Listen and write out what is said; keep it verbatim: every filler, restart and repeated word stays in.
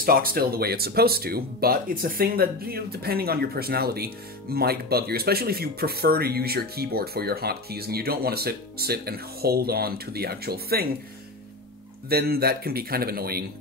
Stock still the way it's supposed to, but it's a thing that, you know, depending on your personality, might bug you, especially if you prefer to use your keyboard for your hotkeys and you don't want to sit, sit and hold on to the actual thing, then that can be kind of annoying.